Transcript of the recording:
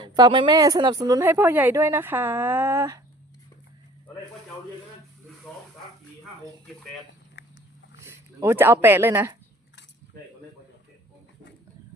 ฝากแม่ๆสนับสนุนให้พ่อใหญ่ด้วยนะคะ ตอนแรกว่าจะเอาเรียงนะ1 2 3 4 5 6 7 8 โอ้จะเอาแปดเลยนะ ใช่ตอนแรกว่าจะเอาแปดของ